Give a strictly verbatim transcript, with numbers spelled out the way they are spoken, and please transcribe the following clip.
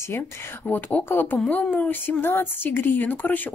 Вот, около, по-моему, семнадцати гривен. Ну, короче,